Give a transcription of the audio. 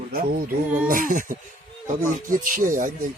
Soğudu vallahi. Tabii ilk yetişiyor yani.